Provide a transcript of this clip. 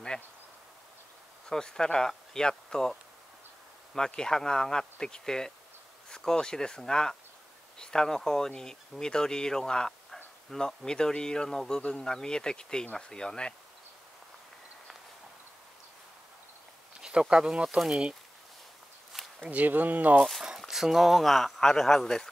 ね。そしたらやっと巻き葉が上がってきて、少しですが下の方に緑色の部分が見えてきていますよね。一株ごとに自分の都合があるはずです。